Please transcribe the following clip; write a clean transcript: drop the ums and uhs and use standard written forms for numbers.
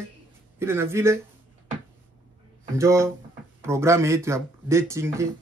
Vile na vile njo programu yetu ya dating.